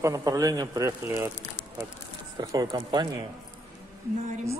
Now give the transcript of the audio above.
По направлению приехали от страховой компании. На ремонт.